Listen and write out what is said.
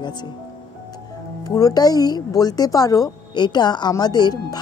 গেছে। পুরোটাই বলতে পারো এটা আমাদের।